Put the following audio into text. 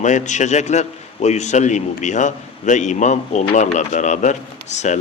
Yetişecekler. Ve yusellimu biha, ve imam onlarla beraber.